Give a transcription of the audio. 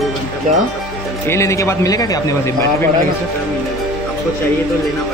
क्या? ये लेने के बाद मिलेगा क्या अपने पास? बैटरी भी मिलेगा सर? मिलेगा, आपको चाहिए तो लेना।